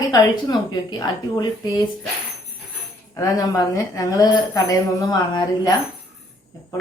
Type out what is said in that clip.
കഴിച്ചു നോക്കി നോക്കി, അടിപൊളി ടേസ്റ്റാണ്. അതാ ഞാൻ പറഞ്ഞത്, ഞങ്ങൾ കടയിൽ നിന്നൊന്നും വാങ്ങാറില്ല. എപ്പോഴും.